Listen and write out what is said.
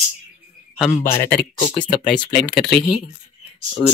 हम 12 तारीख को कुछ सरप्राइज प्लान कर रहे हैं और।